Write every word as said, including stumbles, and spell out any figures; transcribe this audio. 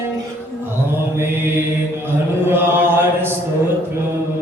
ఆమేన్. అనువాడ స్తోత్రం.